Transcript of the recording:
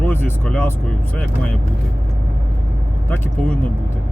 Дорозі з коляскою, все як має бути. Так і повинно бути.